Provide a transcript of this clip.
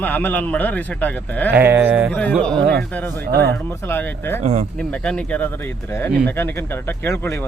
ಆಮೇಲೆ ಆನ್ ಮಾಡಿದ್ರೆ ರೀಸೆಟ್ ಆಗುತ್ತೆ. ಅವ್ನು ಹೇಳ್ತಾ ಇರೋದು ಈ ತರ 2-3 ಸಲ ಆಗೈತೆ. ನಿಮ್ ಮೆಕ್ಯಾನಿಕ್ ಯಾರಾದ್ರೂ ಇದ್ರೆ ನಿಮ್ ಮೆಕ್ಯಾನಿಕ್ ಕರೆಕ್ಟಾಗಿ ಕೇಳ್ಕೊಳ್ಳಿ.